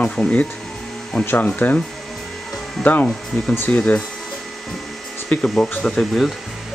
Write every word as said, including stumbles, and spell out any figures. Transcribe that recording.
From it on channel ten. Down you can see the speaker box that I built.